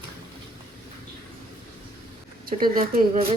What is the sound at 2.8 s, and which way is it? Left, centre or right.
Speech, right.